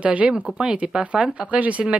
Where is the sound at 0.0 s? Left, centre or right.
Right.